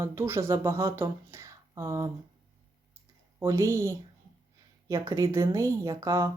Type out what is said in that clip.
Дуже забагато олії, як рідини, яка